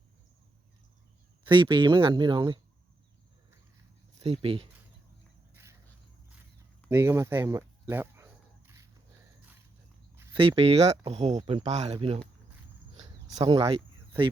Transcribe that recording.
4 ปีเหมือนกันพี่น้องนี่4 ปี นี่ก็มาแซมไว้แล้ว4 ปีก็โอ้โหเป็นป้าแล้วพี่น้อง2 ไร่4